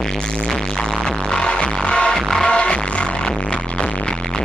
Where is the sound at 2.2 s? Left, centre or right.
Centre.